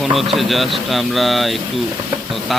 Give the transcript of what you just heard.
এখন হচ্ছে জাস্ট আমরা একটু।